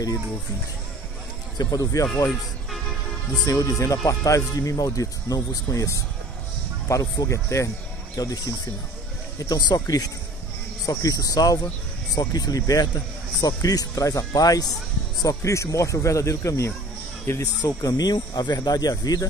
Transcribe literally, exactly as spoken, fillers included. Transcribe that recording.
Querido ouvinte, você pode ouvir a voz do Senhor dizendo: apartai-vos de mim, maldito, não vos conheço, para o fogo eterno, que é o destino final. Então só Cristo, só Cristo salva, só Cristo liberta, só Cristo traz a paz, só Cristo mostra o verdadeiro caminho. Ele disse: sou o caminho, a verdade e a vida.